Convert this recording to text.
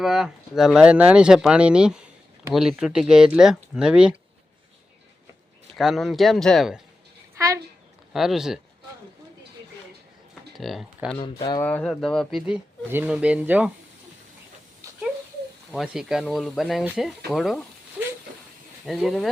Line નાની છે પાણીની, ઓલી તૂટી ગઈ એટલે નવી. કાનૂન કેમ છે હવે? સારું છે. તે કાનૂન તાવ આવે છે, દવા પીધી. જીનું બેન જો વાસિકાનું ઓલું બનાવ્યું છે ઘોડો, હે જીનુબેન?